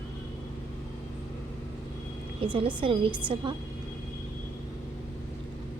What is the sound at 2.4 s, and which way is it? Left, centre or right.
Speech, right.